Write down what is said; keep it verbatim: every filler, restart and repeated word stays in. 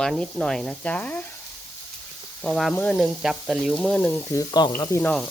นิดหน่อยนะจ๊ะ เพราะว่ามือหนึ่งจับตะหลิวมือหนึ่งถือกล่องเนาะพี่น้อง